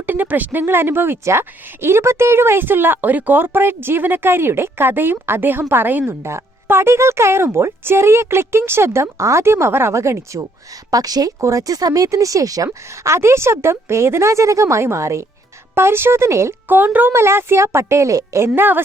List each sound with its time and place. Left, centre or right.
0.0 s speech: right
6.2 s speech: right
10.9 s a woman's voice: right
11.3 s speech: right
16.6 s speech: right
17.1 s speech: right
18.4 s speech: right